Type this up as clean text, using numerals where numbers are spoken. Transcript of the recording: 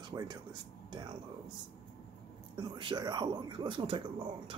Just wait till this downloads. And I'm gonna show you how long it's gonna take a long time.